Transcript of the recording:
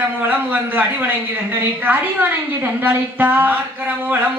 வலம் வந்து அடிவணங்கி தண்டனிட்டார். அடிவணங்கி தண்டளித்தார். நாற்கரமும் வலம்.